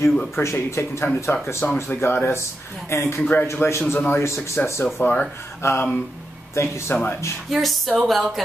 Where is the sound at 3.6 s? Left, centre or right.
Left.